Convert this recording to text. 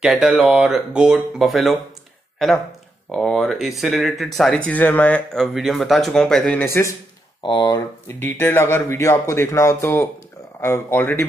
Cattle और गोट, buffalo, है ना। और इससे रिलेटेड सारी चीज़ें मैं वीडियो में बता चुका हूँ पैथोजेनेसिस। और डिटेल अगर वीडियो आपको देखना हो तो ऑलरेडी।